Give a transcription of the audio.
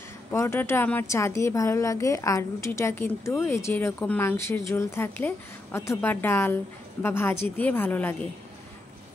পরোটাটা আমার চা দিয়ে ভালো লাগে, আর রুটিটা কিন্তু এই যেরকম মাংসের ঝোল থাকলে অথবা ডাল বা ভাজি দিয়ে ভালো লাগে।